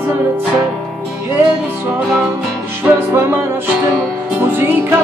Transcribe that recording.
Zelle und jedes Organ. Ich schwör's bei meiner Stimme, Musik hat.